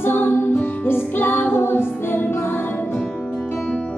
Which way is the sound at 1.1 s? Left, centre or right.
Left.